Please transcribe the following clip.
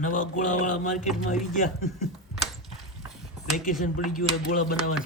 નવા ગોળાવાળા માર્કેટમાં આવી ગયા. વેકેશન પડી ગયું એટલે ગોળા બનાવવા.